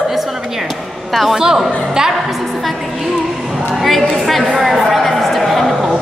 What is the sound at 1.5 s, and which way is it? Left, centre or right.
Speech, centre.